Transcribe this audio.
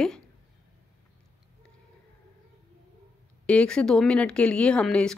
1 से 2 मिनट के लिए हमने।